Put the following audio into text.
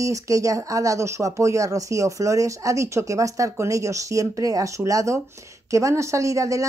Es que ella ha dado su apoyo a Rocío Flores, ha dicho que va a estar con ellos siempre a su lado, que van a salir adelante.